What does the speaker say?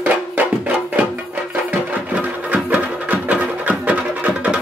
(no speech)